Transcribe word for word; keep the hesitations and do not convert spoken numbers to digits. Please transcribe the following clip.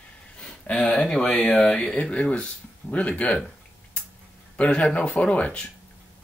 Uh, anyway, uh, it, it was really good, but it had no photo etch.